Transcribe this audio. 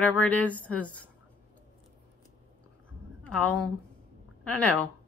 Whatever it is, is all, I don't know.